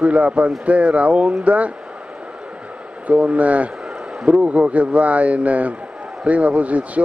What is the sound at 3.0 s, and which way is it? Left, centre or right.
A man's voice, right.